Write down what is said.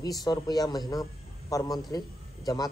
2000 रुपया महीना पर मंथली जमा।